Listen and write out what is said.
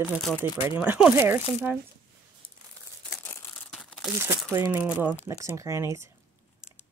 Difficulty braiding my own hair sometimes. This is for cleaning little nooks and crannies.